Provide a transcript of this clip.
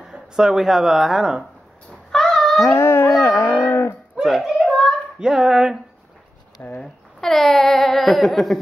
So we have Hannah. Hi! Hello! We're D-Block! Yeah. Hey. Hello!